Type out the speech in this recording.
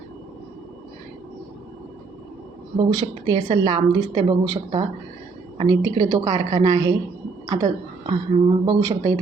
बघू शकता ते असं लांब दिसतंय, बघू शकता. आणि तिकडे तो कारखाना आहे. आता बघू शकता.